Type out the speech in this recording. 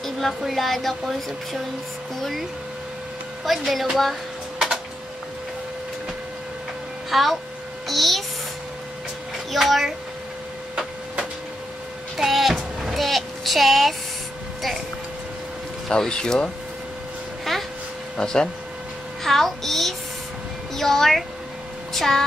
Immaculada Concepcion School. O, dalawa. How is your Chester? How is your? Huh? Asan? How is your